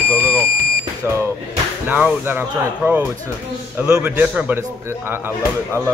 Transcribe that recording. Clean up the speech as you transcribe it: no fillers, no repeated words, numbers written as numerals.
Go, go, go. So now that I'm turning pro, it's a little bit different, but I love it. I love.